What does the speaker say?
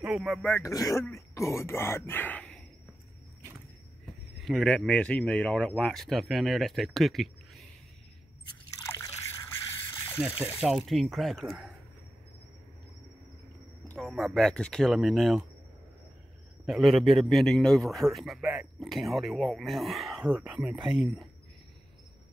Oh, my back is hurting me. Oh, God. Look at that mess he made, all that white stuff in there. That's that cookie. That's that saltine cracker. Oh, my back is killing me now. That little bit of bending over hurts my back. I can't hardly walk now. Hurt. I'm in pain.